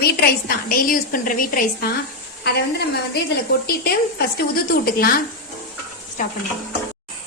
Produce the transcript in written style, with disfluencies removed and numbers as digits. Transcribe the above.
வீட் ரைஸ் தான், daily use பண்ணுற வீட் ரைஸ் தான். அதை வந்து நம்ம வந்து இதில் கொட்டிட்டு ஃபஸ்ட்டு உதுத்து விட்டுக்கலாம். ஸ்டாப் பண்ணி.